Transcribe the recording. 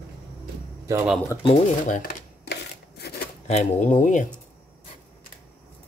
Cho vào một ít muối nha các bạn, 2 muỗng muối nha.